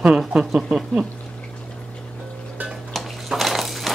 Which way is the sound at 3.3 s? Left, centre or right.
Centre.